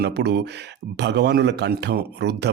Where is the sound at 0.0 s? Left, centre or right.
Right.